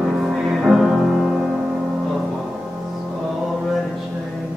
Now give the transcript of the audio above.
Fear of what's already changed.